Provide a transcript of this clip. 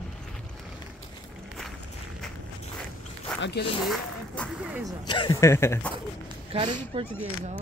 Aquele ali é português, ó. Cara de português, ó.